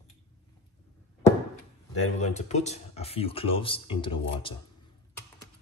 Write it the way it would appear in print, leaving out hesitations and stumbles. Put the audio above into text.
Then we're going to put a few cloves into the water.